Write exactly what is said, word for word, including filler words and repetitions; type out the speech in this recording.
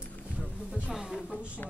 Вбачаємо порушення.